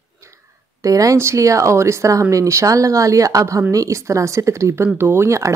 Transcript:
13 inch लिया और इस तरह हमने निशान लगा लिया। अब हमने इस तरह से तकरीबन 2 या